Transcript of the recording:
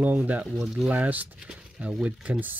Long that would last with